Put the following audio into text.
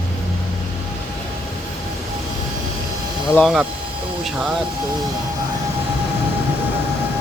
มาลองกับตู้ชาร์จดู